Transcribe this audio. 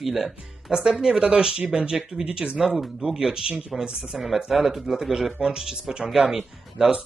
Ile. Następnie w Radości będzie, jak tu widzicie, znowu długie odcinki pomiędzy stacjami metra, ale to dlatego, żeby połączyć się z pociągami dla osób